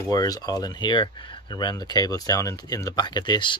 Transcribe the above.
Wires all in here, and ran the cables down in the back of this.